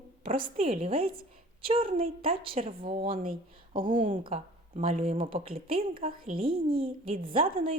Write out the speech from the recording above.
Простий олівець, чорний та червоний, гумка. Малюємо по клітинках лінії від заданої.